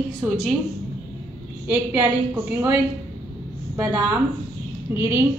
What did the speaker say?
सूजी, एक प्याली कुकिंग ऑयल, बादाम, गिरी।